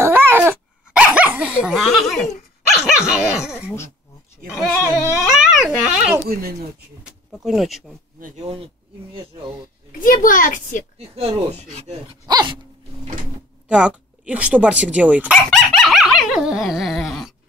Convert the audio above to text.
Муж. Я пошла. Спокойной ночи. Спокойной ночи вам. Надя, он и мне жаловаться. Где Барсик? Ты хороший, да. Так, и что Барсик делает?